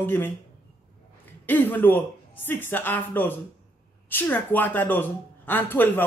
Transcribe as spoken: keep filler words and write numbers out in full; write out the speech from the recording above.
Give me. Even though six a half dozen, three a quarter dozen, and twelve a